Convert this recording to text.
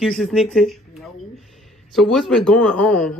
Excuses, Nixon? No. So what's been going on?